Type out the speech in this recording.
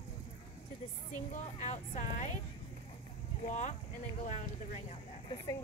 To the single outside, walk, and then go out of the ring out there. The single.